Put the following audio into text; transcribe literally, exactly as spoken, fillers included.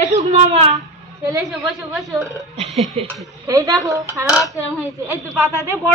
এটুক মামা চলে এসো, বসো বসো, এই দেখো খারাপ ভাত কিরম হয়েছে। এই তো পাতা দিয়ে বড়।